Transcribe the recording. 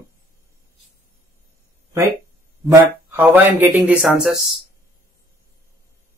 Right? But how I am getting these answers?